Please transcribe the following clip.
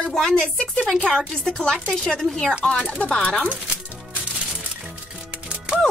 One, there's 6 different characters to collect. They show them here on the bottom. Oh,